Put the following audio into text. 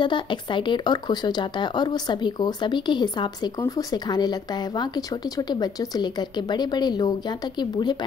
ज़्यादा एक्साइटेड और खुश हो जाता है और वो सभी को सभी के हिसाब से कुंग फू सिखाने लगता है। वहाँ के छोटे छोटे बच्चों से लेकर के बड़े बड़े लोग, यहाँ तक कि बूढ़े।